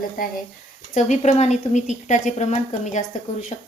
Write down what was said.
आहे. चवीप्रमाणे तुम्ही तिखटाचे प्रमाण कमी जास्त करू शकता.